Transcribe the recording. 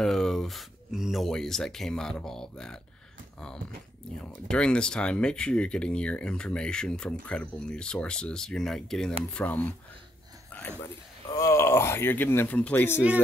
Of noise that came out of all of that. During this time, make sure you're getting your information from credible news sources. You're not getting them from, hi, buddy. Oh, you're getting them from places.